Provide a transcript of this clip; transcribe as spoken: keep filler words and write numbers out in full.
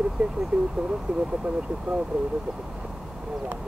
Сенченко Кирилл Тавровский, Блок Петра Ляшко справа проводить запис.